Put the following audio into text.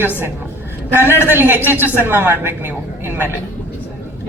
Cinema. ಕನ್ನಡದಲ್ಲಿ ಹೆಚ್ಚೆಚ್ಚು cinema ಮಾಡ್ಬೇಕು ನೀವು ಇನ್ಮೇಲೆ.